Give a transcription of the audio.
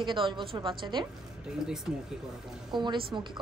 থেকে 10 বছর বাচ্চাদের। এটা কিন্তু স্মোকি করা, কোমরে স্মোকি।